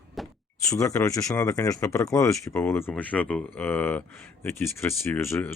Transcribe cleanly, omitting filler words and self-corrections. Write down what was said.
Сюда, короче, ще надо, конечно, прокладочки по великому счету, якісь красиві.